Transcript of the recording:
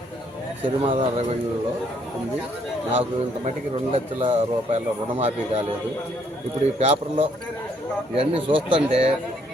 సిరిమాద రెవెన్యూలో ఉంది. నాకు ఇంత మట్టికి 2 లక్షల రూపాయల రుణమాఫీ కాలేదు. ఇప్పుడు ఈ పేపర్లో ఇవన్నీ చూస్తుంటే.